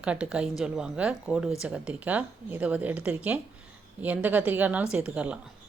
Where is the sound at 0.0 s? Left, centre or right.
Centre.